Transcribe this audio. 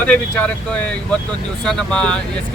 ಅದೇ ವಿಚಾರಕ್ಕೆ ಇವತ್ತೊಂದು ದಿವಸ ನಮ್ಮ ಎಸ್.